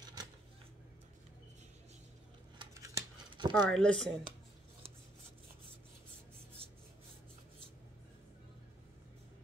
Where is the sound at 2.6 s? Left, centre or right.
Centre.